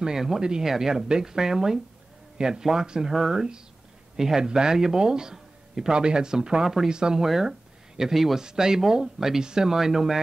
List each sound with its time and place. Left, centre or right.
0.0 s a man's voice: centre
7.4 s a sound: centre
8.1 s speech: centre
8.4 s a man's voice: centre